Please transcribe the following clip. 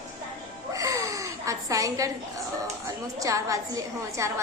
आज सायंकाळ ऑलमोस्ट 4 वाजले. हो, 4.